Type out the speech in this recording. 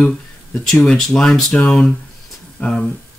The 2-inch limestone.